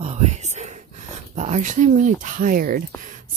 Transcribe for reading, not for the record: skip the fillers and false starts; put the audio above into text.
Always. But actually, I'm really tired.